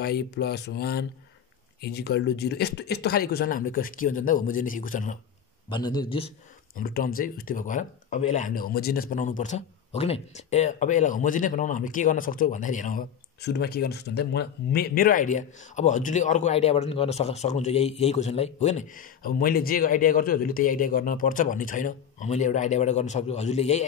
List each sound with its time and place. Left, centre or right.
0.0 s speech: left